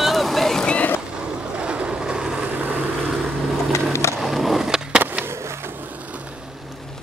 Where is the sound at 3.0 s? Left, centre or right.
Centre.